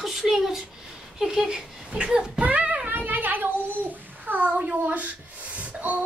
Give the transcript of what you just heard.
Geslingerd. Ik, ah, ja, oh, jongens. Oh.